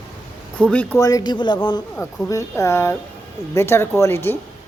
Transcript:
খুবই কোয়ালিটিফুল এবং খুবই বেটার কোয়ালিটি।